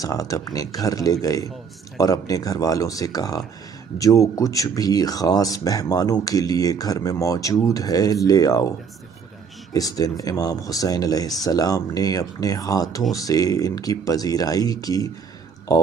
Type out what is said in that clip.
साथ अपने घर ले गए और अपने घर वालों से कहा, जो कुछ भी ख़ास मेहमानों के लिए घर में मौजूद है ले आओ। इस दिन इमाम हुसैन अलैहिस्सलाम ने अपने हाथों से इनकी पज़ीराई की।